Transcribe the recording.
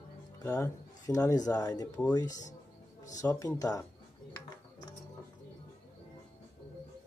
Pra finalizar e depois só pintar.